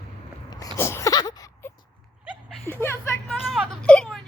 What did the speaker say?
Ya saklanamadım. Tam.